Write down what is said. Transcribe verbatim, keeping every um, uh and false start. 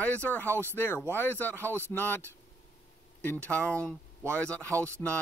Why is our house there? Why is that house not in town? Why is that house not